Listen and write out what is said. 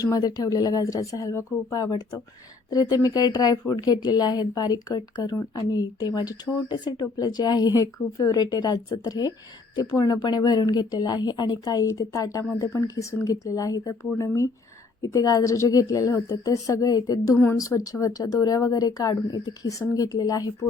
मध्ये ठेवलेला गाजराचा हलवा खूप आवडतो. तर इथे मी काही ड्रायफ्रूट घेतलेले आहेत बारीक कट करून आणि ते माझे छोटेसे टोपलं जे आहे हे खूप फेवरेट आहे राजचं, तर हे ते पूर्णपणे भरून घेतलेलं आहे आणि काही इथे ताटामध्ये पण खिसून घेतलेलं आहे. तर पूर्ण मी इथे गाजरं जे घेतलेलं होतं ते सगळे इथे धुवून स्वच्छ वरच्या दोऱ्या वगैरे काढून इथे खिसून घेतलेलं आहे.